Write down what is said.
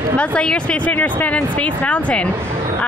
Buzz Lightyear Space Ranger Spin and Space Mountain.